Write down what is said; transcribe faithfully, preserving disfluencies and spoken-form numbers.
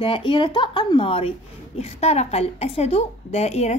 دائرة النار. اخترق الأسد دائرة.